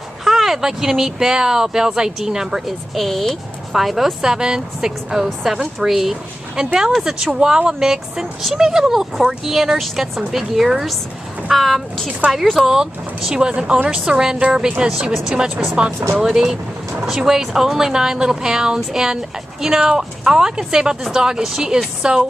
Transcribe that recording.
Hi, I'd like you to meet Belle. Belle's ID number is A5076073. And Belle is a Chihuahua mix, and she may have a little corgi in her. She's got some big ears. She's 5 years old. She was an owner surrender because she was too much responsibility. She weighs only 9 little pounds, and you know, all I can say about this dog is she is so